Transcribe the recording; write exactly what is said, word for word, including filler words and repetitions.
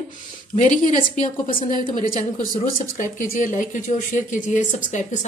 मेरी ये रेसिपी आपको पसंद आए तो मेरे चैनल को ज़रूर सब्सक्राइब कीजिए, लाइक कीजिए और शेयर कीजिए। सब्सक्राइब के साथ।